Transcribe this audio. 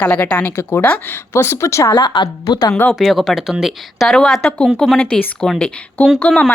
కలగటానికి కూడా పసుపు చాలా అద్భుతంగా ఉపయోగపడుతుంది. తరువాత కుంకుమని తీసుకోండి. కుంకుమ.